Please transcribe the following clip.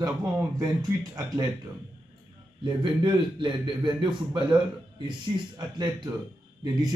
Avons 28 athlètes, les 22 footballeurs et 6 athlètes des.